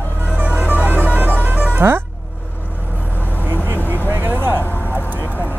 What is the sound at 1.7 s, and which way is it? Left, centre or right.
Speech, right.